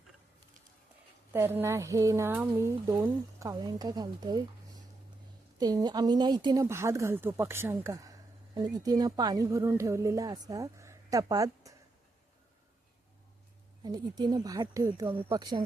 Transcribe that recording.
तर ना हे ना मी दोन कावळ्यांका घालतोय. ते आम्ही ना इथे ना भात घालतो पक्ष्यांका आणि इथे ना पाणी भरून ठेवलेलं असा टपात आणि इथे ना भात ठेवतो आम्ही पक्ष्यांका.